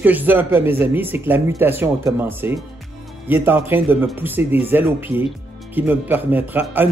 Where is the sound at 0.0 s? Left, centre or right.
Centre.